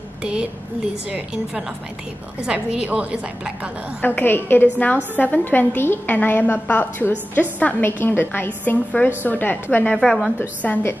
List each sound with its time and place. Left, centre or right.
0.2 s a woman's voice: centre
2.5 s a woman's voice: centre
4.0 s a woman's voice: left
9.9 s a woman's voice: centre
10.6 s a woman's voice: left